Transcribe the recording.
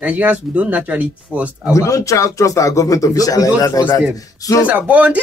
Nigerians, we don't naturally trust our. We don't trust our government official like that. Like that. So, but on